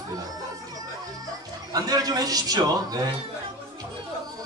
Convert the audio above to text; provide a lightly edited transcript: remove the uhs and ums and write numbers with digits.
네. 안내를 좀 해주십시오. 네.